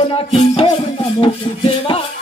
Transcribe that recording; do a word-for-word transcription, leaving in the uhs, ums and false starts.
ना किंकोम नमो के सेवा।